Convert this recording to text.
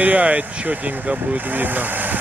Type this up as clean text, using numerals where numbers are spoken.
Ныряет, четенько будет видно.